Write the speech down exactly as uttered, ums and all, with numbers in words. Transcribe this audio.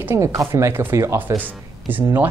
Selecting a coffee maker for your office is not